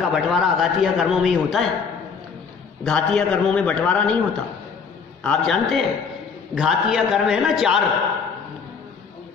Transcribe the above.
का बंटवारा अघातिया कर्मों में ही होता है, घातिया कर्मों में बंटवारा नहीं होता। आप जानते हैं घातिया कर्म है ना चार।